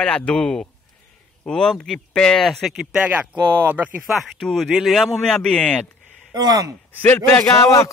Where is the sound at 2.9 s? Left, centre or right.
Right.